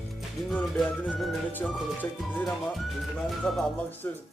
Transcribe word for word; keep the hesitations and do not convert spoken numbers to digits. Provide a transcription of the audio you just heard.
Bilmiyorum beğendiniz mi? Mehmet şu an konuşacak gibi değil ama duygularını tabii almak istiyoruz.